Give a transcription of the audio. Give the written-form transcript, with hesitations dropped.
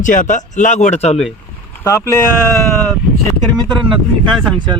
आता लागवड चालू आहे. तर आपल्या शेतकरी मित्रांना तुम्ही काय सांगशाल?